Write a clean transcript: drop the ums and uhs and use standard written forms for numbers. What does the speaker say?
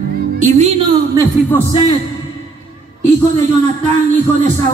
Y vino Mefiboset, hijo de Jonatán, hijo de Saúl.